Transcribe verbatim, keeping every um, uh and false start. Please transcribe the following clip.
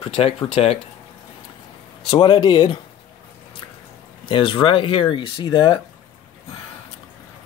Protect, protect. So what I did is right here, you see that?